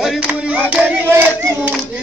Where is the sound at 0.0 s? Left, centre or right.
Centre.